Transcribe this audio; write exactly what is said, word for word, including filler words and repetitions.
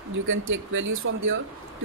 You can take values from there.